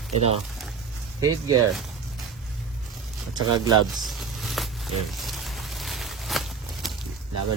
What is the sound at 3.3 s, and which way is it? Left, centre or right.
Speech, centre.